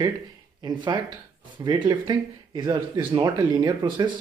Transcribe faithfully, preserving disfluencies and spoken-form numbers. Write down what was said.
In fact, weightlifting is, a, is not a linear process.